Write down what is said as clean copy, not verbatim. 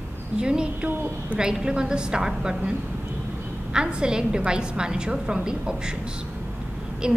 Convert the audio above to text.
You need to right click on the start button and select Device Manager from the options. In